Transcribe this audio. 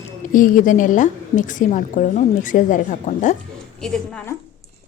ಈಗ ಇದನ್ನೆಲ್ಲ ಮಿಕ್ಸಿ ಮಾಡ್ಕೊಳ್ಳೋಣ. ಒಂದು ಮಿಕ್ಸಿ ಜಾರಿಗೆ ಹಾಕ್ಕೊಂಡು ಇದಕ್ಕೆ ನಾನು.